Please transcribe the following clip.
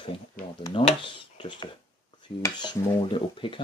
Rather nice, just a few small little pickups.